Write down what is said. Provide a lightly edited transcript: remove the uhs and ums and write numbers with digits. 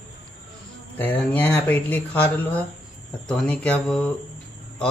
तो रनिया यहाँ पे इडली खा रहलो है। तोहनी के अब।